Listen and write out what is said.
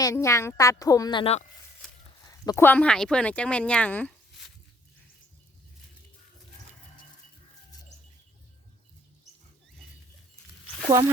ม่นหยังตัดผมน่ะเนาะ บ่ความหายเพิ่นน่ะจักแม่นหยัง ความ